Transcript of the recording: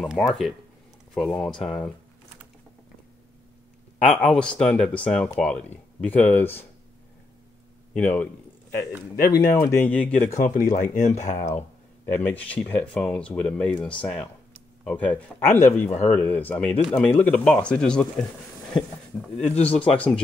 The market for a long time. I was stunned at the sound quality because, you know, every now and then you get a company like Mpow that makes cheap headphones with amazing sound. Okay, I never even heard of this. I mean, look at the box. It just looks like some